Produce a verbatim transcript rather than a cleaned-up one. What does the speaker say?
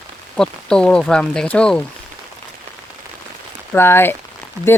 কত বড় ফার্ম দেখেছো, প্রায় দেড়।